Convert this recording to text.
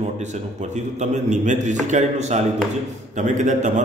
Notation ઉપરથી. તો તમે, મેં ત્રીજી કાળીનો સા લીધો છે, તમે કદાચ તમારો.